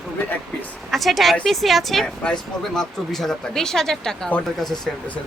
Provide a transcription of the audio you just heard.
পড়বে এক পিস। আচ্ছা, এটা এক পিসই আছে। প্রাইস পড়বে মাত্র 20,000 টাকা। 20,000 টাকা। ফর্টের কাছে সেল।